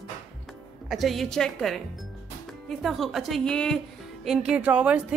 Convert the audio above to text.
अच्छा ये चेक करें कितना खूब। अच्छा ये इनके ड्रॉवर्स थे।